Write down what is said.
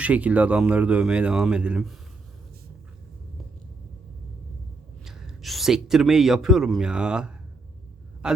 Şekilde adamları dövmeye devam edelim. Şu sektirmeyi yapıyorum ya. Hadi.